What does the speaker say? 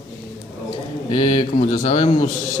Como ya sabemos,